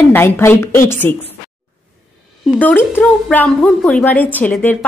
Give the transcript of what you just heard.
9586। দরিদ্র ব্রাহ্মণ পরিবারের ছেলেদের।